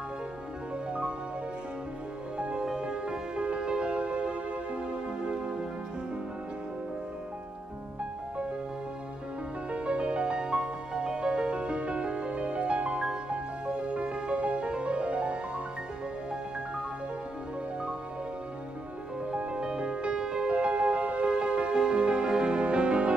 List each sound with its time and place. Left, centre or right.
2.3 s music: right
9.7 s music: right
19.3 s music: right